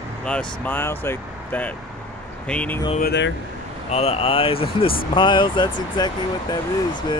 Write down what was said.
A lot of smiles, like that painting over there. All the eyes and the smiles, that's exactly what that is, man.